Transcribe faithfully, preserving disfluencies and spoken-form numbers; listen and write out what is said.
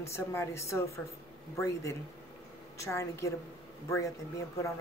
Somebody suffer breathing, trying to get a breath and being put on.